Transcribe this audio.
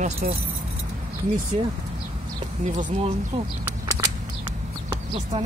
Нашата мисия, невъзможното да стане.